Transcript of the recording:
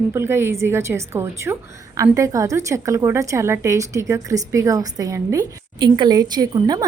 సింపుల్గా ఈజీగా చేసుకోవచ్చు. అంతేకాదు చెక్కలు కూడా చాలా టేస్టీగా క్రిస్పీగా వస్తాయండి. ఇంకా లేట్ చేయకుండా.